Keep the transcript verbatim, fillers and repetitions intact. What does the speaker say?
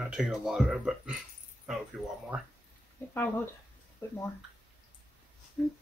Not taking a lot of it, but I don't know if you want more. I would a bit more.